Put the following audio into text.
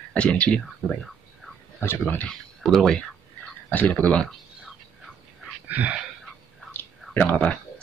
I see you next video. Bye bye. Ah, capek banget nih. Pegel woy. Asli udah pegel banget. Udah nggak apa-apa.